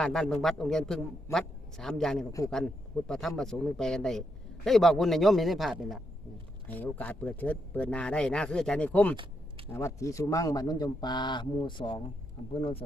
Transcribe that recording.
านบ้านเมืองวัดโรงเรียนพึ่งวัดสามอย่างนี่ก็คู่กันพุทธพระธรรมพระสงฆ์นี่ไปกันได้ได้บอกบุญในโยมเห็นในภาพนี่แหละ ให้โอกาสเปิดเชิดเปิดนาได้นะคืออาจารย์นิคม วัดศรีสุมังบ้านโนนจำปาหมู่2อำเภอโนนส